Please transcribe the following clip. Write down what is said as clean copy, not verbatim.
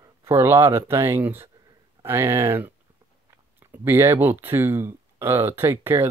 for a lot of things and be able to take care of.